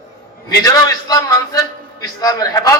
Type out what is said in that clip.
নিজেরাও ইসলাম মানছেন, ইসলামের হেফাজত।